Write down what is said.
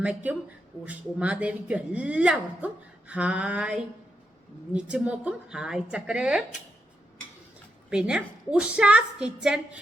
അമ്മയ്ക്കും ഉമാദേവിക്കും എല്ലാവർക്കും hi. നിച്ചുമോക്കും hi ചക്കരേ. പിന്നെ ഉഷാസ് കിച്ചൺ.